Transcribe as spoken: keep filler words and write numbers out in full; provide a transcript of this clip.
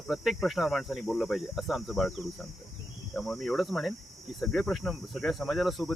प्रत्येक प्रश्नावर माणसाने बोललं पाहिजे असं आमचं बाळकडू सांगतं. त्यामुळे मी एवढंच म्हणेन की सगळे प्रश्न सगळ्या समाजाला सोबत.